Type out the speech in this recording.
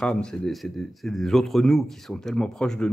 C'est des autres nous qui sont tellement proches de